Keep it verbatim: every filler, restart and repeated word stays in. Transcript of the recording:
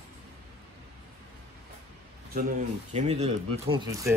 저는 개미들 물통 줄 때.